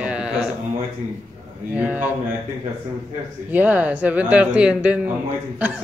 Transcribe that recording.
Because I'm waiting. You call me, I think, at 7:30. Yeah, 7:30 and then I'm waiting for.